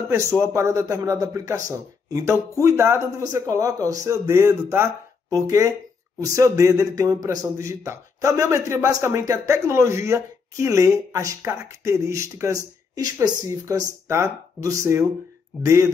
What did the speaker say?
Pessoa para uma determinada aplicação. Então, cuidado onde você coloca o seu dedo, tá? Porque o seu dedo ele tem uma impressão digital. Então, a biometria basicamente é a tecnologia que lê as características específicas, tá, do seu dedo.